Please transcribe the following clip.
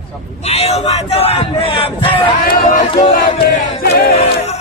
Ayo maju MBMC. Ayo maju MBMC.